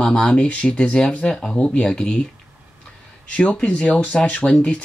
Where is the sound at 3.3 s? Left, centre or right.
Left.